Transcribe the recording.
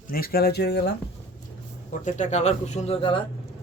Next colour চলে গেলাম। প্রত্যেকটা কালার খুব সুন্দর কালার।